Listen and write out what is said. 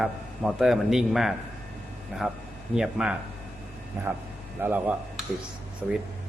มอเตอร์มันนิ่งมาก นะครับ เงียบมาก นะครับ แล้วเราก็ปิดสวิตช์